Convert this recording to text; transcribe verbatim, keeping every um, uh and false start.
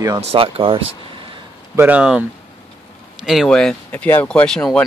On stock cars. But um, anyway, if you have a question on what